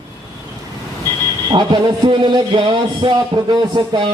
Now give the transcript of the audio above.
ആ പലസ്തീനിലെ ഗാസ പ്രദേശത്താണ്.